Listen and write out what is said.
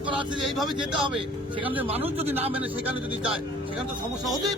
করা আছে যে এইভাবে যেতে হবে, সেখানে মানুষ যদি না মেনে সেখানে যদি যায়, সেখানে তো সমস্যা হতেই।